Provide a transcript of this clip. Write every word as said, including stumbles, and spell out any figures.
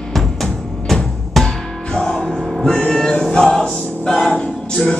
Come with us back to